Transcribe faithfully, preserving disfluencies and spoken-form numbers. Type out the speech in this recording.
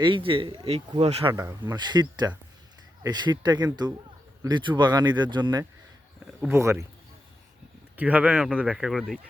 এই যে এই কুয়াশাটা, মানে শীতটা, এই শীতটা কিন্তু লিচু বাগানিদের জন্যে উপকারী। কীভাবে আমি আপনাদের ব্যাখ্যা করে দিই।